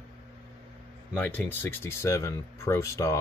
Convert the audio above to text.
1967 Pro Stock.